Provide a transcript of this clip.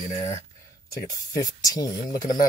Take it 15. Looking to match.